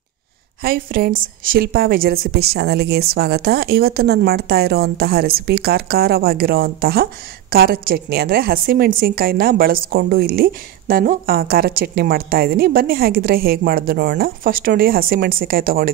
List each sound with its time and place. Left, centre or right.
0.6 s a woman's voice: right